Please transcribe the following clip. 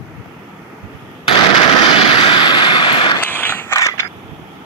(no speech)